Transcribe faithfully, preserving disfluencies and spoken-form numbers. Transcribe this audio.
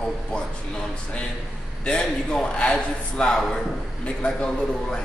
Whole bunch, you know what I'm saying? Then you're gonna add your flour, make like a little like.